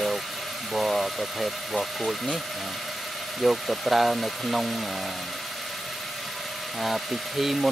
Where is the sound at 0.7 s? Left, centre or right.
Centre.